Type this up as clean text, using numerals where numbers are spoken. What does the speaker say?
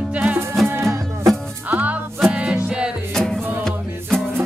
Avve şerif.